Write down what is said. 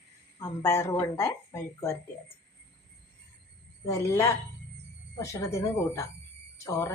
മമ്പയർ കൊണ്ട് മെഴുക്കുവരട്ടിയത്. ഇതെല്ലാ ഭക്ഷണത്തിനും കൂട്ടാം. ചോറ്.